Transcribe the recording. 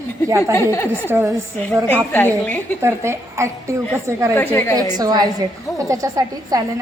की आता हे क्रिस्टल्स जर घातले तर ते ॲक्टिव्ह कसे करायचे, XYZ. तर त्याच्यासाठी.